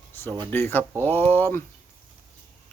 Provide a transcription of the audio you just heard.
สวัสดีครับผม